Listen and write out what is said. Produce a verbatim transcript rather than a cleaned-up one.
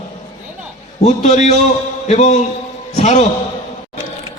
উত্তরীয় এবং স্মারক।